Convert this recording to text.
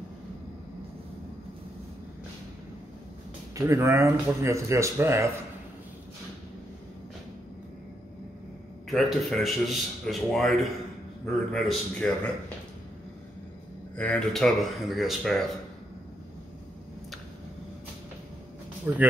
Turning around, looking at the guest bath, attractive finishes. There's a wide mirrored medicine cabinet and a tub in the guest bath. Looking